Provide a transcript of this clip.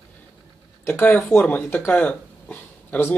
Такая форма и такая размер.